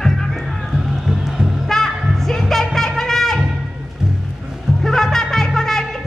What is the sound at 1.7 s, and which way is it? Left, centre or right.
Music, centre.